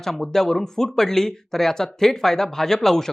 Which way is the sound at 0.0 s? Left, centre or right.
Centre.